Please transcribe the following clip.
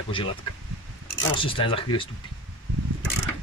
Jako žiletka. Ono se stejně za chvíli stupí.